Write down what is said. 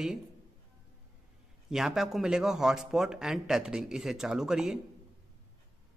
यहाँ पे आपको मिलेगा hotspot and tethering, इसे चालू करिए।